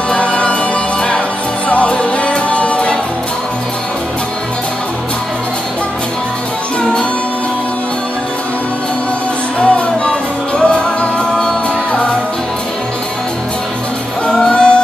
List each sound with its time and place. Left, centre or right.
0.2 s music: left
1.7 s music: left
6.8 s music: left
9.6 s music: left
14.3 s music: centre